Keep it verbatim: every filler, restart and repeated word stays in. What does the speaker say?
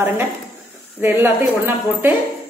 பாருங்க, இது எல்லாத்தையும் ஒன்றா போட்டு.